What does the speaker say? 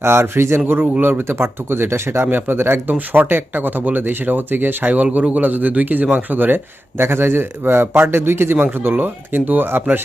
আর Friesian গরুগুলোর ভিতরে পার্থক্য যেটা, সেটা আমি আপনাদের একদম শর্টে একটা কথা বলে দিই। সেটা হচ্ছে গিয়ে সাহিওয়াল গরুগুলো যদি 2 কেজি মাংস ধরে, দেখা যায় যে per day 2 KG মাংস ধরলো, কিন্তু আপনার